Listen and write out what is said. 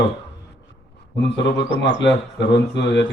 आहोत. म्हणून सर्वप्रथम आपल्या सर्वांचं या.